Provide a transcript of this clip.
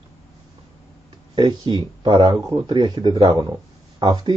Έχει παράγωγο 3χ τετράγωνο. Αυτή